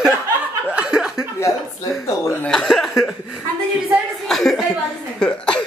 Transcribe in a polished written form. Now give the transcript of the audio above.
We haven't slept the whole night. And then you decided to sleep in this guy.